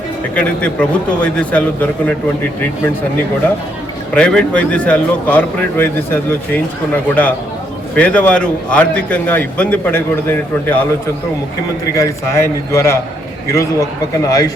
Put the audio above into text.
ఎక్కడైతే ప్రభుత్వ వైద్యశాలలో దొరకనటువంటి ట్రీట్మెంట్స్ అన్నీ కూడా ప్రైవేట్ వైద్యశాలలో, కార్పొరేట్ వైద్యశాలలో చేయించుకున్నా కూడా పేదవారు ఆర్థికంగా ఇబ్బంది పడకూడదనేటువంటి ఆలోచనతో ముఖ్యమంత్రి గారి సహాయ నిధి ద్వారా ఈరోజు ఒక పక్కన ఆయుష్.